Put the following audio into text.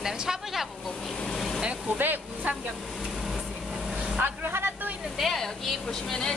그다음에 샤브샤브 고기, 그다음에 고베 우삼겹 있습니다. 아, 그리고 하나 또 있는데요. 여기 보시면은.